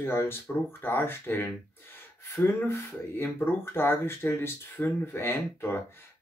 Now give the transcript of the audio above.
Als Bruch darstellen. 5 im Bruch dargestellt ist 5 Eintel.